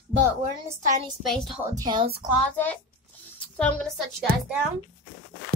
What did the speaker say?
But we're in this tiny space hotel's closet. So I'm going to set you guys down.